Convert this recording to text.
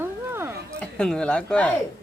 నువ్వు లాక్కో.